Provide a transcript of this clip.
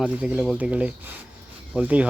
দিতে গেলে বলতে গেলে বলতেই হয়।